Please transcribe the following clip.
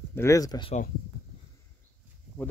Beleza, pessoal? Vou